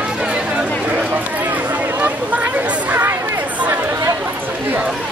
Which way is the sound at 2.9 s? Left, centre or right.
Right.